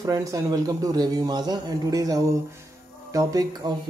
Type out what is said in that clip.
Friends, and welcome to Review Maaza, and today's our topic of